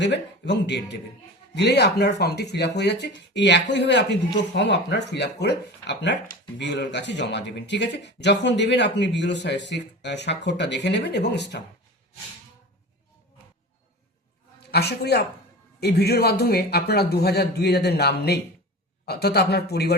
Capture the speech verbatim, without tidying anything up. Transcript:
দেবেন এবং ডেট দেবেন, দিলেই আপনার ফর্মটি ফিল আপ হয়ে যাচ্ছে। এই একইভাবে আপনি দুটো ফর্ম আপনার ফিল আপ করে আপনার বিএলওর কাছে জমা দেবেন, ঠিক আছে? যখন দেবেন আপনি বিএলও স্বাক্ষরটা দেখে নেবেন এবং স্টাম্প। আশা করি এই ভিডিওর মাধ্যমে আপনারা দু হাজার দুইয়ে যাদের নাম নেই, অর্থাৎ আপনার পরিবার।